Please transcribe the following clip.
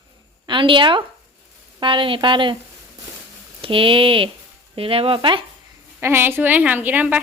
เอาอันเดียว ป้าเลย แม่ป้าเลย โอเค ถือได้บ่ ไป ไปให้อ้ายชูอ้ายหำกินนำไป